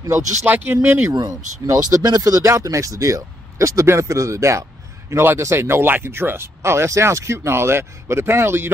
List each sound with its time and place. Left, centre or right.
0.5 s speech: right
1.2 s speech: right
2.4 s speech: right